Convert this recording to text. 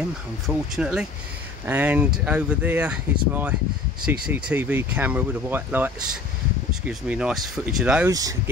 Unfortunately. And over there is my CCTV camera with the white lights, which gives me nice footage of those.